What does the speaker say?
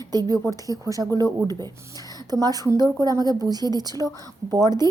দেখবি ওপর থেকে খোসাগুলো উঠবে। তো মা সুন্দর করে আমাকে বুঝিয়ে দিচ্ছিলো বড়দি।